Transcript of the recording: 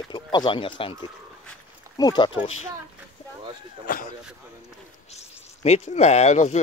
Az anyja szentit. Mutatós. Mit? Ne, az.